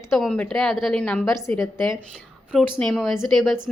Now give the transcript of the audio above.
ತೊಗೊಂಡ್ಬಿಟ್ರೆ ಅದರಲ್ಲಿ ನಂಬರ್ಸ್ ಇರುತ್ತೆ, fruits name, vegetables.